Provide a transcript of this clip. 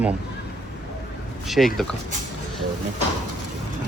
Shake the.